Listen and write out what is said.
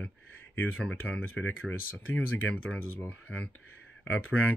He was from Atonement, Icarus. I think he was in Game of Thrones as well. And Priyanka.